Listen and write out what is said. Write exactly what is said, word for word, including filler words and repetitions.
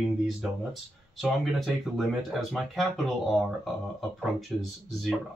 These donuts. So I'm going to take the limit as my capital R uh, approaches zero.